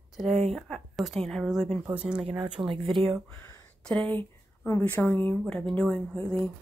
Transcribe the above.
Today, I'm posting, I haven't really been posting like an actual like video. Today, I'm gonna be showing you what I've been doing lately.